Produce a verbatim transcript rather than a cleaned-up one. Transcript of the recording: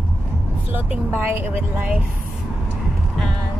Floating by with life. And